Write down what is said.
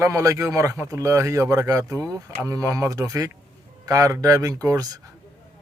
আসসালামু আলাইকুম রহমতুল্লাহি আবরাকাতু। আমি Mohammad Rafiq, car driving course.